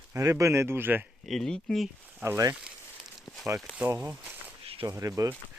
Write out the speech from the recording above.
Гриби не дуже елітні, але факт того, що гриби.